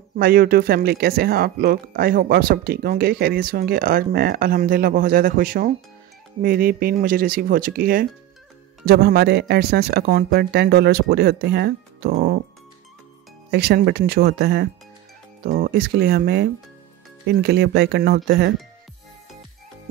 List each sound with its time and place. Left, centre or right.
0.2 s speech: right
13.5 s speech: right